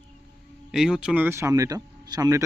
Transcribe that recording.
এই হচ্ছে ওনাদের সামনেটা।